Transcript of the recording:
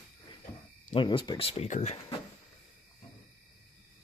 Look at this big speaker.